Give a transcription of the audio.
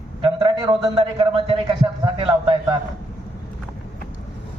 कंत्राटी रोजंदारी कर्मचारी कशासाठी लावता येतात?